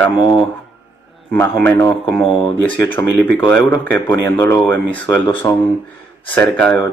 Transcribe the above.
Digamos, más o menos como 18.000 y pico de euros, que poniéndolo en mi sueldo son cerca de